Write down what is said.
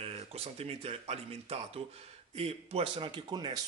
costantemente alimentato e può essere anche connesso.